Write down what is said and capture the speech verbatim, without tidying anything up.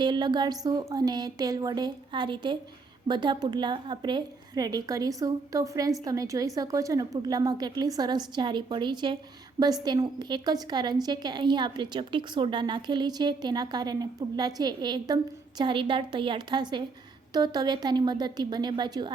તેલ લગાડશું અને તેલ વડે આ રીતે બધા પુડલા આપણે રેડી કરીશું. તો ફ્રેન્ડ્સ, તમે જોઈ શકો છો ને પુડલામાં કેટલી સરસ જારી પડી છે. બસ તેનું એક જ કારણ છે કે અહીંયા આપણે ચપટીક સોડા નાખેલી છે, તેના કારણે પુડલા છે એ એકદમ જારીદાર તૈયાર થશે. તો તવેથાની મદદથી બંને બાજુ.